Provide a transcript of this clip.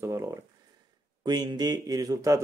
Valore. Quindi il risultato